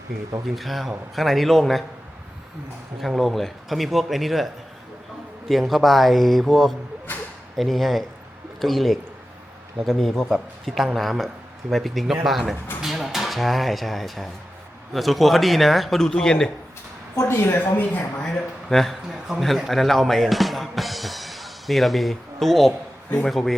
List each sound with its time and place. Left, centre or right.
0.4 s a man's voice: centre
3.0 s a man's voice: centre
5.5 s a man's voice: centre
17.2 s a woman's voice: left
18.2 s a man's voice: centre